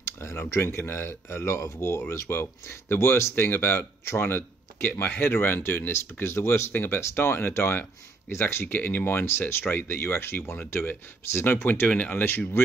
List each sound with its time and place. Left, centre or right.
0.0 s speech: left
11.9 s speech: centre
12.3 s speech: left